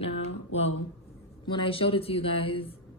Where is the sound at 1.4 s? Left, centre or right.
Centre.